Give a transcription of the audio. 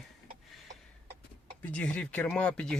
Підігрів керма, підігрів.